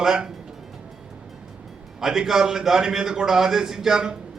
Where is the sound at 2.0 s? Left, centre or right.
Centre.